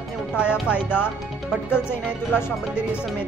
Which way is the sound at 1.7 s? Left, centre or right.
Left.